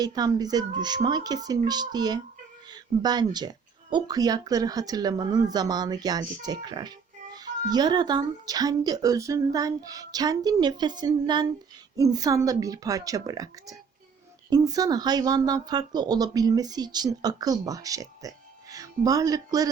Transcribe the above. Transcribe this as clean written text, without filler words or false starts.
Şeytan bize düşman kesilmiş diye. Bence o kıyakları hatırlamanın zamanı geldi tekrar. Yaradan kendi özünden, kendi nefesinden insanda bir parça bıraktı. İnsana hayvandan farklı olabilmesi için akıl bahşetti. Varlıkların